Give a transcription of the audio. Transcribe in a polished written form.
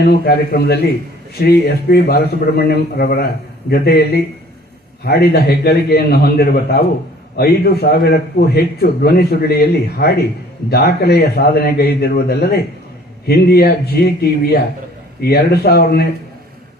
ಕಾರ್ಯಕ್ರಮದಲ್ಲಿ Shri SP Balasubrahmanyam ರವರ ಜೊತೆಯಲ್ಲಿ ಹಾಡಿದ ಹೆಗ್ಗಳಿಕೆಯನ್ನು ಹೊಂದಿರುವ ತಾವು 5,000ಕ್ಕೂ ಹೆಚ್ಚು ಧ್ವನಿ ಸುರುಳಿಯಲ್ಲಿ ಹಾಡಿ ದಾಖಲೆಯ ಸಾಧನೆಗೈದಿರುವುದಲ್ಲದೆ, ಹಿಂದಿಯ ಜೀ ಟಿವಿಯ 2000ನೇ.